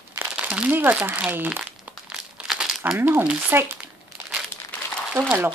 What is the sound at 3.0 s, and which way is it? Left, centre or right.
Speech, right.